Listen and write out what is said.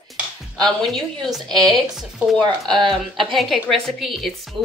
When you use eggs for a pancake recipe, it smooths.